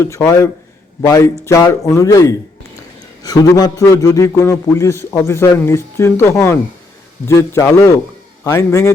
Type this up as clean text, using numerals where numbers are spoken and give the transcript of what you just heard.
6/4 অনুযায়ী শুধুমাত্র যদি কোনো পুলিশ অফিসার নিশ্চিন্ত হন যে চালক আইন ভেঙে।